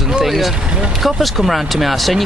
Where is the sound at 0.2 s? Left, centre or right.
Centre.